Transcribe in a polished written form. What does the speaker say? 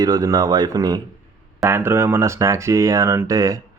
ఈరోజు నా వైఫ్ని సాయంత్రం ఏమన్నా స్నాక్స్ చేయనంటే.